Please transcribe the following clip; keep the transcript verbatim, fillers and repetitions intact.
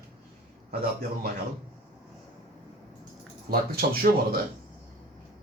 Hadi atlayalım bakalım. Kulaklık çalışıyor bu arada.